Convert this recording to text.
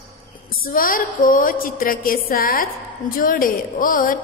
स्वर को चित्र के साथ जोड़े और।